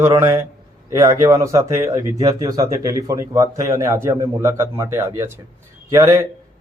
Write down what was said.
ધોરણે એ આગેવાનો સાથે, વિદ્યાર્થીઓ સાથે ટેલિફોનિક વાત થઈ અને આજે અમે મુલાકાત માટે આવ્યા છે. ત્યારે.